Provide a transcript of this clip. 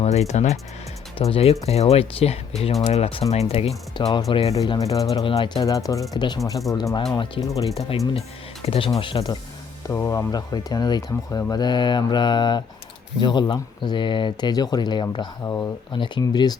যাইতা না। তো যাই হোক, হেও আইছে, বেশি সময় লাগছে না থাকি। তো আওয়ার পরে এড হইলাম, এড হওয়ার পরে কইলাম, আচ্ছা যা, তোর কিতা সমস্যা প্রবলেম আয় মামা, চিল করে ইতা পাইমু নে, কিতা সমস্যা তোর। তো আমরা হইতে মানে যাইতাম, বাদে আমরা যে করলাম যে তেজও করিলাই আমরা অনেক কিং ব্রিজ।